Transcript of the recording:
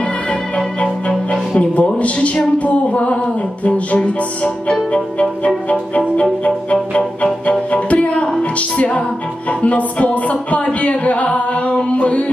Не больше, чем повод жить. Прячься, но способ побега мы.